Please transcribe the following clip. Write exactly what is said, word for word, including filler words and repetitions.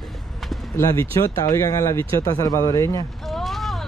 La bichota, oigan a la bichota salvadoreña. Oh.